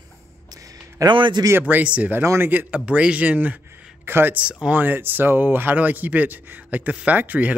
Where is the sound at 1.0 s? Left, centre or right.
Right.